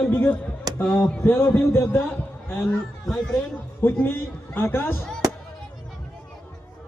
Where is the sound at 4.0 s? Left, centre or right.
Left.